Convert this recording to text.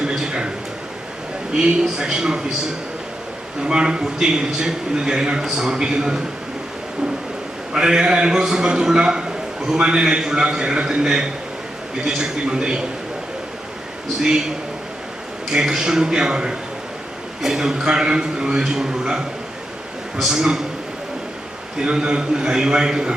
വെച്ചിട്ടാണ് ഈ section office നിർമ്മാണം പൂർത്തീകരിച്ച് ഇന്ന് ജനങ്ങൾക്ക് സമർപ്പിക്കുന്നത്. വളരെയേറെ അനുഭവ സമ്പത്തുള്ള ബഹുമാന്യനായിട്ടുള്ള കേരളത്തിന്റെ വിദ്യുച്ഛക്തി മന്ത്രി ശ്രീ കെ കൃഷ്ണൻകുട്ടി അവർ ഇതിന്റെ ഉദ്ഘാടനം നിർവഹിച്ചുകൊണ്ടുള്ള പ്രസംഗം തിരുവനന്തപുരത്ത് നിന്ന് ലൈവായിട്ട്.